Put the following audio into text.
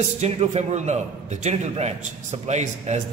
This genitofemoral nerve, the genital branch, supplies as